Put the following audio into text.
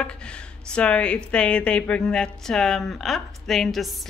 So if they bring that up, then just